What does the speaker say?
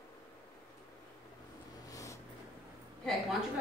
Okay, why don't you go?